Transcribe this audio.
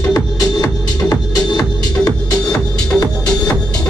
(no speech)